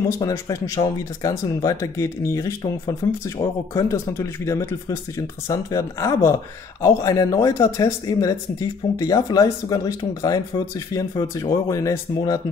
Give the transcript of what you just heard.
Muss man entsprechend schauen, wie das Ganze nun weitergeht. In die Richtung von 50 Euro könnte es natürlich wieder mittelfristig interessant werden, aber auch ein erneuter Test eben der letzten Tiefpunkte, ja, vielleicht sogar in Richtung 43, 44 Euro in den nächsten Monaten.